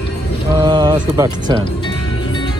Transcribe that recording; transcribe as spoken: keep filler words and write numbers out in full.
Uh, let's go back to ten.